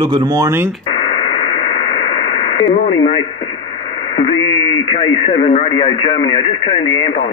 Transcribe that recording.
Good morning. Good morning, mate. VK7 Radio Germany. I just turned the amp on.